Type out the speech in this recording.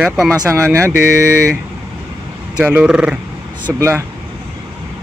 Lihat pemasangannya di jalur sebelah.